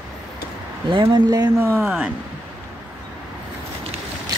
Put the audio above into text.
Lemon, lemon.